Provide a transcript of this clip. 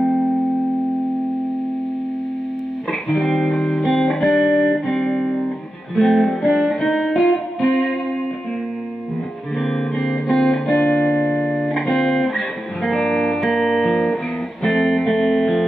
(no speech)